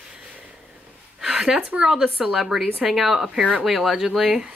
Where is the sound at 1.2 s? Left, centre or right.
Centre.